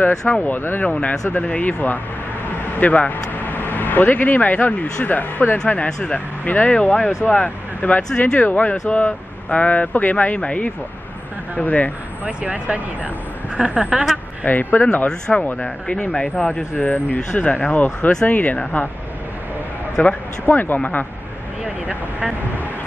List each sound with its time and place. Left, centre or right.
0.3 s speech: left
5.7 s speech: left
12.3 s speech: right
13.7 s a woman's voice: centre
14.4 s speech: left
15.0 s speech: centre
15.4 s speech: left
16.7 s speech: left
20.0 s speech: left
21.6 s speech: right